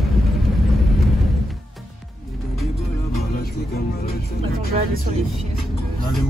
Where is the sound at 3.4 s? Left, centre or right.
Left.